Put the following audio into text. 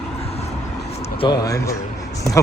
Da ein.